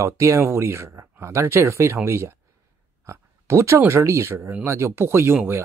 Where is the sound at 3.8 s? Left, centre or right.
Right.